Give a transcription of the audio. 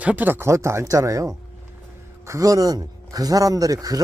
철푸덕 걸터 앉잖아요. 그거는 그 사람들이.